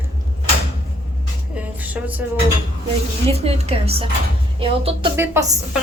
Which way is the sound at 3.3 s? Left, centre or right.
Right.